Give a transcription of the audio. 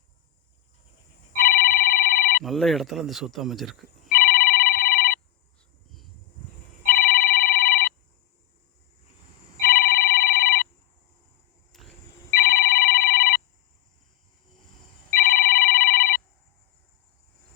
நல்ல இடத்துல இந்த சொத்து அமைஞ்சிருக்கு.